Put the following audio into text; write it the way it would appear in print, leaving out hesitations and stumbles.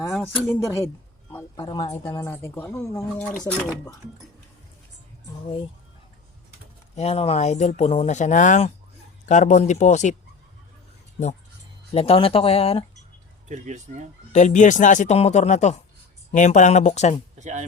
Ang cylinder head para makita na natin kung anong nangyayari sa loob. Okay. Ayan o mga idol, puno na siya ng carbon deposit. No. Ilang taon na to kaya ano? 12 years na yan. 12 years na kasi itong motor na to. Ngayon pa lang nabuksan. Kasi